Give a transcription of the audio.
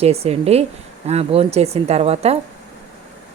చేసేయండి. భోంచేసిన తర్వాత.